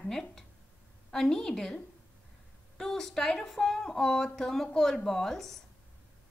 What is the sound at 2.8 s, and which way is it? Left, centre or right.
A woman's voice, centre.